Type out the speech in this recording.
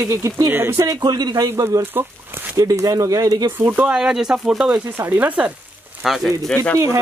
देखिए कितनी heavy sir, एक खोल के दिखाइए एक बार व्यूअर्स को ये डिजाइन वगैरह। ये देखिए फोटो आएगा, जैसा फोटो वैसी साड़ी ना सर। हाँ सर, कितनी।